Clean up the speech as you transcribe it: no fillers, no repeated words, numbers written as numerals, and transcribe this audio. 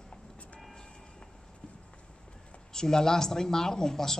Sulla lastra in marmo un passo.